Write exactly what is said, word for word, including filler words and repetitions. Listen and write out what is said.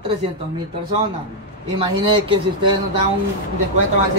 trescientas mil personas. Imagínense que si ustedes nos dan un descuento, van a decir,